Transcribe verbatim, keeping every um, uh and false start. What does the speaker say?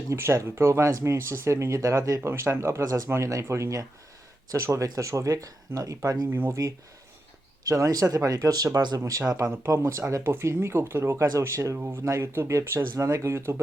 Dni przerwy. Próbowałem zmienić w systemie, nie da rady. Pomyślałem, dobra, zadzwonię na infolinię. Co człowiek, to człowiek. No i pani mi mówi, że no niestety, panie Piotrze, bardzo bym chciała panu pomóc, ale po filmiku, który ukazał się na YouTubie przez znanego youtubera,